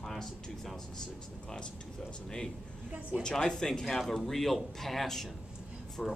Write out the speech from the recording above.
Class of 2006 and the class of 2008, which I think have a real passion for